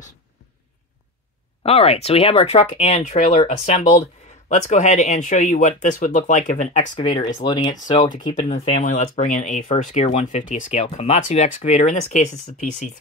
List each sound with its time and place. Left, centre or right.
1.6 s speech: left
7.9 s speech: left